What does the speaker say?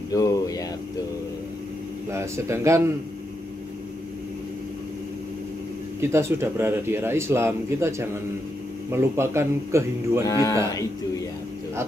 Hindu, ya betul. Nah, sedangkan kita sudah berada di era Islam, kita jangan melupakan kehinduan kita. Itu ya, betul.